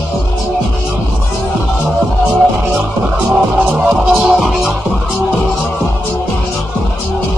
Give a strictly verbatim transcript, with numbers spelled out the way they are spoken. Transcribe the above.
(no speech)